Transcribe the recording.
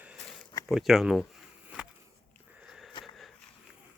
Потягнув.